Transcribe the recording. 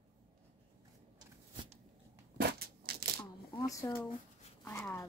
Also, I have